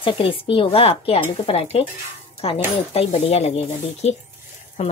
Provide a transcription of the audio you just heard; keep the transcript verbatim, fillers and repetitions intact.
सा क्रिस्पी होगा आपके आलू के पराठे, खाने में उतना ही बढ़िया लगेगा। देखिए।